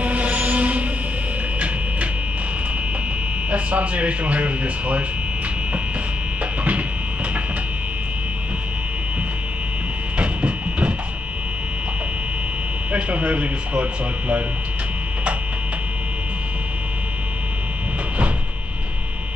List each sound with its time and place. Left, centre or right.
0.0 s music: right
3.4 s speech: right
10.1 s music: right
12.9 s speech: right